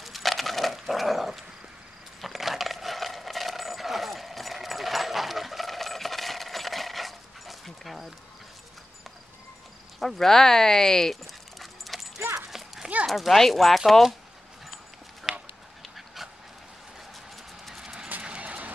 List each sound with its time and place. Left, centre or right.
0.0 s dog: centre
2.2 s a sound: centre
9.9 s speech: centre
11.6 s dog: centre
12.4 s horse: centre
13.0 s speech: centre
15.3 s duck: centre
17.7 s vehicle: centre
18.2 s vehicle: right